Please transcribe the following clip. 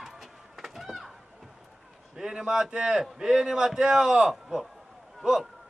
Bine, Mate! Bine, Mateo! Gol! Gol!